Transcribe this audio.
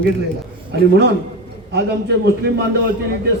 सांगितलेलं. आणि म्हणून आज आमचे मुस्लिम बांधव असतील इथे.